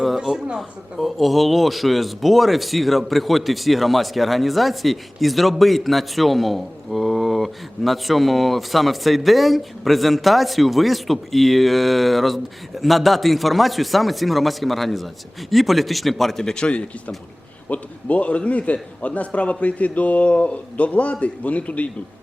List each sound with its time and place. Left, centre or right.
0.0 s speech: centre
0.9 s a man's voice: centre; by 21.8 s left